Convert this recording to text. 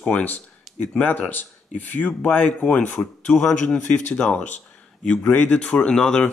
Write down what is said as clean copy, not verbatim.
Coins, it matters. If you buy a coin for $250, you grade it for another.